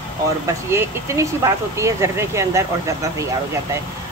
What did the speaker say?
और बस ये इतनी सी बात होती है ज़र्दे के अंदर और ज़र्दा तैयार हो जाता है।